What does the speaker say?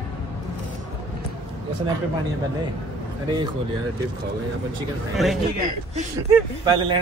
ये स्नैप पे पानी है पहले। अरे ये खोल यार, डिप खाओगे यहाँ पर चिकन खाएंगे। ठीक है। पहले।